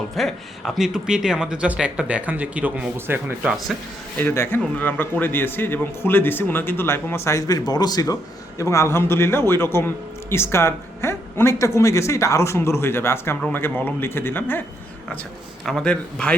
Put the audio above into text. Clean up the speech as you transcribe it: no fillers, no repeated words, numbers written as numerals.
হ্যাঁ, আপনি একটু পেটে আমাদের জাস্ট একটা দেখান যে কীরকম অবস্থা এখন একটু আছে। এই যে দেখেন, ওনারা আমরা করে দিয়েছি এবং খুলে দিছি। ওনার কিন্তু লাইপোমা সাইজ বেশ বড় ছিল এবং আলহামদুলিল্লাহ ওই রকম স্কার, হ্যাঁ, অনেকটা কমে গেছে। এটা আরও সুন্দর হয়ে যাবে। আজকে আমরা ওনাকে মলম লিখে দিলাম। হ্যাঁ, আচ্ছা, আমাদের ভাই।